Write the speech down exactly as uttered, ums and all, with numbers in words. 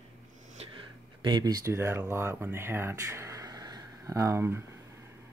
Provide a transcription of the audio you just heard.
Babies do that a lot when they hatch. Um,